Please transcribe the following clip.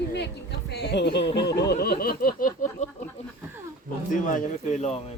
แม่กินกาแฟ ผมซื้อมายังไม่เคยลองเลย